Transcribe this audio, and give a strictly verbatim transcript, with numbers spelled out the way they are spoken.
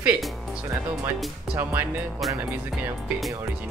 Fake. So nak tahu macam mana korang nak bezakan yang fake dengan original?